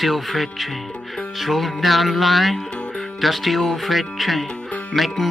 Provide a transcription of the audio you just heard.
Old freight train, rolling down the line, dusty old freight train, making.